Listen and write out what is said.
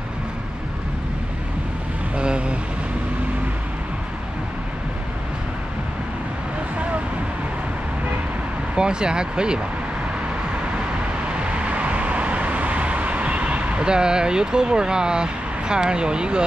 光线还可以吧。我在 YouTube 上看有一个。